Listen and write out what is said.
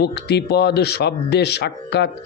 মুক্তিপদ শব্দে সাক্ষাৎ।